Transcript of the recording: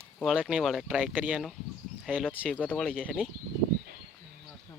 વળે કે નહીં વળે, ટ્રાય કરીએ એનો. હેલો, સીગો તો વળી જાય નહીં.